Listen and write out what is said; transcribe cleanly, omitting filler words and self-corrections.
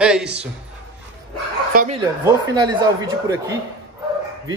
É isso. Família, vou finalizar o vídeo por aqui.